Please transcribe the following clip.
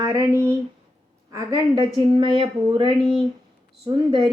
அகண்ட சின்மய பூரணி சுந்தரி.